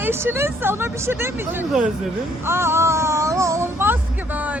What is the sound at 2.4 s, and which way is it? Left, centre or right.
Music, centre.